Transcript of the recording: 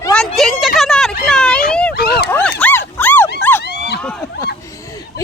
วันจริงจะขนาดไหนโอ้ยโอ้ยโอ้ยโอ้ย